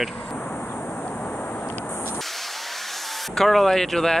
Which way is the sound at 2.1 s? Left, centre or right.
Centre.